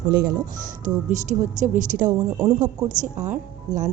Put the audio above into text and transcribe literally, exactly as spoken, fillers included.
গলে গেল। তো বৃষ্টি হচ্ছে, বৃষ্টিটা অনুভব করছি আর লাঞ্চ।